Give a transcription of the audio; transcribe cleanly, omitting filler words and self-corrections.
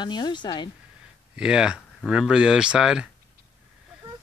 On the other side. Yeah, remember the other side?